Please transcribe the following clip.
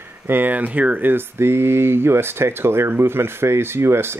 And here is the U.S. Tactical Air Movement Phase U.S.